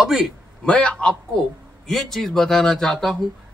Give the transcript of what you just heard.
अभी मैं आपको ये चीज बताना चाहता हूं।